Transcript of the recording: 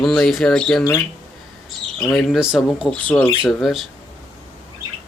Sabunla yıkayarak gelme. Ama elimde sabun kokusu var bu sefer.